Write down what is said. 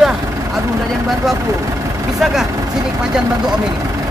Aduh, udah ada yang bantu aku. Bisakah sini Macan bantu Om ini?